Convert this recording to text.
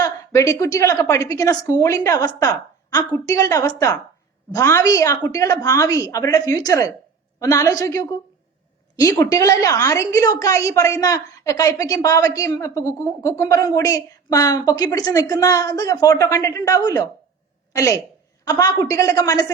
വെടിക്കുറ്റികളൊക്കെ പഠിപ്പിക്കുന്ന സ്കൂളിന്റെ അവസ്ഥ, ആ കുട്ടികളുടെ അവസ്ഥ, ഭാവി, ആ കുട്ടികളുടെ ഭാവി, അവരുടെ ഫ്യൂച്ചർ ഒന്ന് ആലോചിച്ച് നോക്കി നോക്കൂ. ഈ കുട്ടികളിൽ ആരെങ്കിലുമൊക്കെ ഈ പറയുന്ന കൈപ്പയ്ക്കും പാവയ്ക്കും കുക്കുംബറും കൂടി പൊക്കി പിടിച്ച് നിൽക്കുന്ന ഫോട്ടോ കണ്ടിട്ടുണ്ടാവൂലോ, അല്ലേ? അപ്പൊ ആ കുട്ടികളുടെയൊക്കെ മനസ്സിൽ